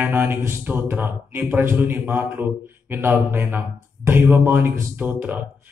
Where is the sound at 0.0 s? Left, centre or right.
Right.